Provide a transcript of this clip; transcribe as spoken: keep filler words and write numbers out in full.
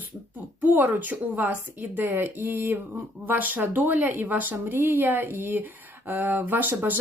Поруч у вас іде і ваша доля, і ваша мрія, і е, ваше бажання.